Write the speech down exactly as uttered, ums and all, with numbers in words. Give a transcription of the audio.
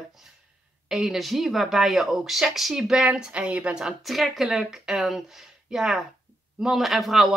Energie waarbij je ook sexy bent en je bent aantrekkelijk. En ja, mannen en vrouwen.